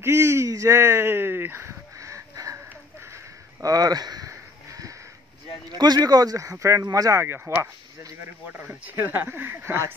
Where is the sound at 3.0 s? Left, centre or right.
Right.